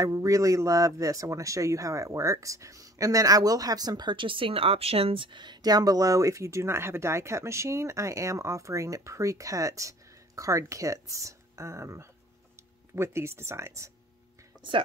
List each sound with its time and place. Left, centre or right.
0.0 s speech: right